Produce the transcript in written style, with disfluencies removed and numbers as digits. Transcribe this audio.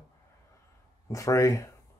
and 3.